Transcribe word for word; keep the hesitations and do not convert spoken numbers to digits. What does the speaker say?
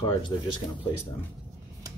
Cards, they're just gonna place them.